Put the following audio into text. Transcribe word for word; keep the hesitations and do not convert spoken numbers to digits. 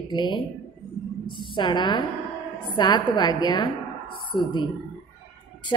એટલે સાડા સાત વાગ્યા સુધી.